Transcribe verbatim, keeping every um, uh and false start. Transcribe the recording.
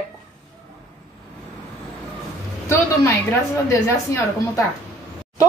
Tudo, mãe, graças a Deus. E a senhora, como tá? Tô.